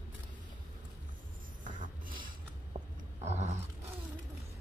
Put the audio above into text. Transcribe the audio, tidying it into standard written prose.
(no speech)